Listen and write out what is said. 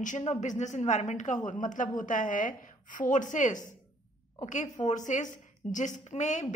Of business environment का मतलब होता है forces, okay, forces जिसमें।